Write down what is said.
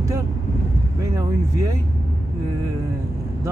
باينة une vieille.